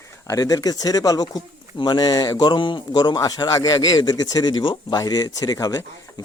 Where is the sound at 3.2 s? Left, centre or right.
Left.